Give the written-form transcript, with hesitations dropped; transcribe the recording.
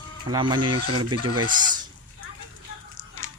Malaman nyo yung sunod na video, guys.